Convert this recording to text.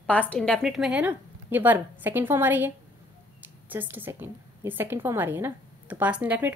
Past indefinite में है ना, ये verb second form आ रही है, जस्ट सेकेंड, ये सेकंड फॉर्म आ रही है ना, तो पास्ट इंडेफिनिट।